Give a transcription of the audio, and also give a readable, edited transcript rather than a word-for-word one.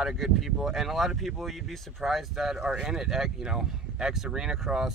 Of good people, and a lot of people you'd be surprised that are in it, you know, ex-Arenacross.